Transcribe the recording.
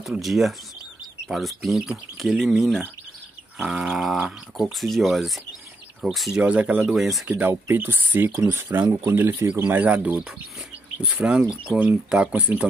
4 dias para os pintos, que elimina a coccidiose. A coccidiose é aquela doença que dá o peito seco nos frangos quando ele fica mais adulto. Os frangos, quando tá com